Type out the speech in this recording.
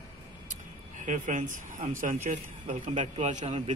Hey friends, I'm Sanchit. Welcome back to our channel.